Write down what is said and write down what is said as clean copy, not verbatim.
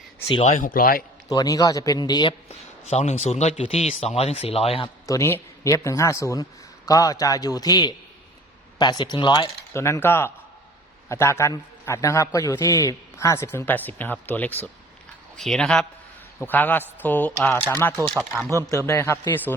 400 600 ตัวนี้ก็จะเป็น DF 210 ก็อยู่ที่ 200ถึง400 ครับ ตัวนี้ DF 150 ก็จะอยู่ที่ 80ถึง100 ตัวนั้นก็ อัตราการอัดนะครับก็อยู่ที่ 50ถึง80 นะครับ ตัวเล็กสุด โอเคนะครับ ลูกค้าก็โทรสามารถโทรสอบถามเพิ่มเติมได้ครับที่